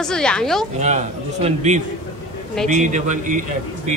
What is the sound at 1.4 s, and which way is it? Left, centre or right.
A man's voice, right.